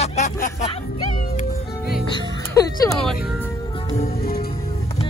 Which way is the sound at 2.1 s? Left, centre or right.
Centre.